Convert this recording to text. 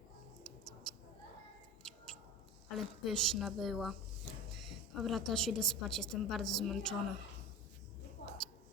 Ale pyszna była. Dobra, też idę spać, jestem bardzo zmęczony.